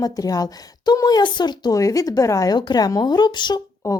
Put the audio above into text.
Матеріал. Тому я сортую, відбираю окремо грубшу,